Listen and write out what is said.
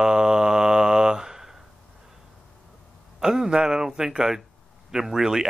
Other than that, I don't think I am really